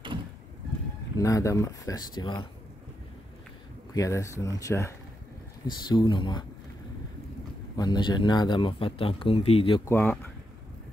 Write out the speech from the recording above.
Naadam Festival. Qui adesso non c'è nessuno, ma quando c'è Naadam ho fatto anche un video qua.